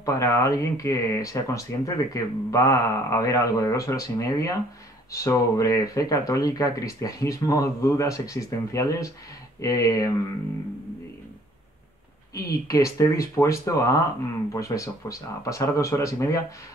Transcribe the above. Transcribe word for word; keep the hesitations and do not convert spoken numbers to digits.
Para alguien que sea consciente de que va a haber algo de dos horas y media sobre fe católica, cristianismo, dudas existenciales, eh, y que esté dispuesto a, pues eso, pues a pasar dos horas y media.